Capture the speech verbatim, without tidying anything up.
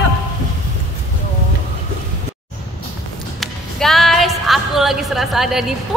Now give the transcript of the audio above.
Guys, aku lagi serasa ada di